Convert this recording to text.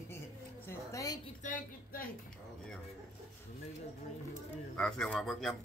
Say thank you, thank you, thank you. Yeah. Maybe let's bring him in. I said, my work.